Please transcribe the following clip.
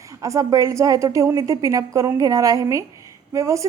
असा बेल्ट जो आहे तो ठेवून इथे पिनअप करून घेणार आहे मी व्यवस्थित.